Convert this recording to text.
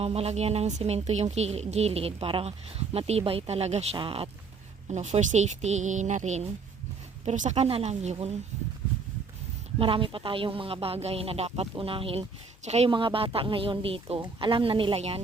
Malagyan ng semento yung gilid para matibay talaga siya at ano, for safety na rin. Pero saka na lang yun. Marami pa tayong mga bagay na dapat unahin. Tsaka yung mga bata ngayon dito, alam na nila yan.